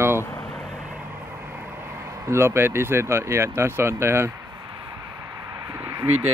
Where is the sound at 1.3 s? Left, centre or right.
Right.